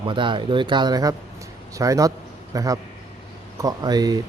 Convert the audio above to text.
มาได้ โดยการอะไรครับ ใช้น็อตนะครับ เคาะไอ